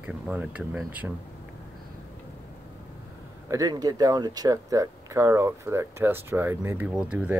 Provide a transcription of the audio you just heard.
Wanted to mention. I didn't get down to check that car out for that test ride. Maybe we'll do that.